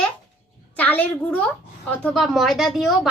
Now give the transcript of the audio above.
চালের গুঁড়ো অথবা ময়দা দিয়েও।